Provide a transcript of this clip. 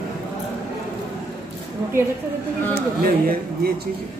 रोटी अलग से देते हैं? नहीं, ये चीज़।